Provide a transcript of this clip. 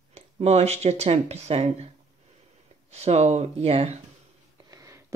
Moisture 10%. So yeah.